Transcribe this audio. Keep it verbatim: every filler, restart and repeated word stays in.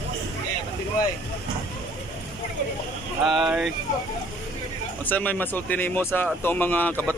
Ay. Unsa may masulti nimo sa atong mga kabataan?